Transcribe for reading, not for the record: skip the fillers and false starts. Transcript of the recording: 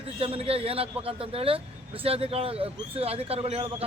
ಜಮೀನಿಗೆ ಏನಾಗ್ಬೇಕಂತಂದೇಳಿ ಕೃಷಿ ಅಧಿಕಾರಿಗಳು ಹೇಳ್ಬೇಕು.